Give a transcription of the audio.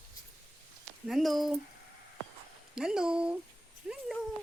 Nandu, Nandu, Nandu.